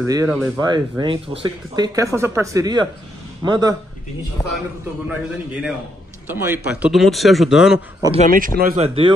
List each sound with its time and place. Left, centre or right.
0.0 s speech: centre
5.0 s speech: centre
8.3 s speech: right